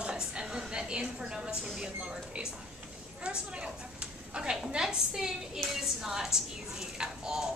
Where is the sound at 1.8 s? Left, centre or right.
Centre.